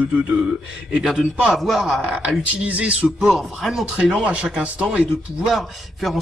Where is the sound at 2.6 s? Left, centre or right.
Right.